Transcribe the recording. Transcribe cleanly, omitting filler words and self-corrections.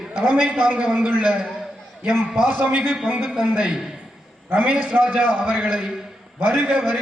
தலைமை தாங்க வந்துள்ள எம் பாசமிகு பங்கு தந்தை ரமேஷ் ராஜா அவர்களை வருக வருக.